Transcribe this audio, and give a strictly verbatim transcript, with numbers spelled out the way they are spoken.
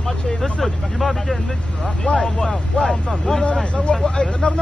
Listen, you might be getting nicked for that. Why? Calm down. Why? Calm down. No, no, no, no, what, what, no, no.